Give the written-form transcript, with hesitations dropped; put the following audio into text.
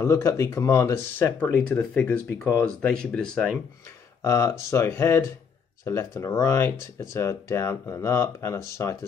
Look at the commander separately to the figures because they should be the same. So head, so left and a right, it's a down and an up, and a side to